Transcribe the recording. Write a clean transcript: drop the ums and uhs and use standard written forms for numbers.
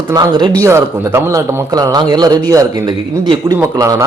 நாங்கள் ரெடியாக இருக்கோம். இந்த தமிழ்நாட்டு மக்களான நாங்கள் எல்லாம் ரெடியாக இருக்கோம். இந்த இந்திய குடிமக்களான.